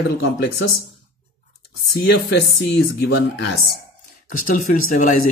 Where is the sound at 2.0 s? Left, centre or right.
Left.